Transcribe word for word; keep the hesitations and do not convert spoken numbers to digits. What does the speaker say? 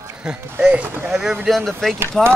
Hey, have you ever done the fakie pop?